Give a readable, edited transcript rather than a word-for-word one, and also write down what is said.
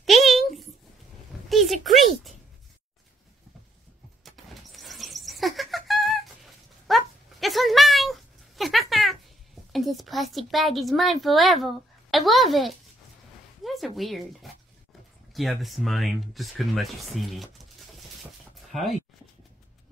Thanks. These are great. Well, this one's mine. And this plastic bag is mine forever. I love it. You guys are weird. Yeah, this is mine. Just couldn't let you see me. Hi.